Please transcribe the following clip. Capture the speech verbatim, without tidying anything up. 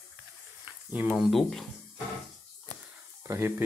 Imã duplo para repelir.